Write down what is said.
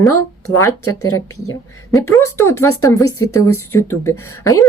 Канал "Плаття терапія". Не просто от вас там висвітилось в Ютубі, а.